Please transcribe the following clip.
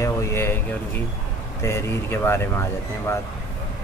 वो ये है कि उनकी तहरीर के बारे में आ जाते हैं बात।